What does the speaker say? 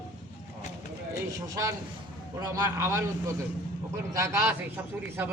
এই শ্মশান ওরা আমার উদ্বোধন, ওখানে জায়গা আছে সব চুরি।